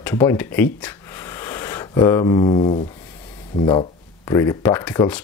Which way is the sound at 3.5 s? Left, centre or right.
Centre.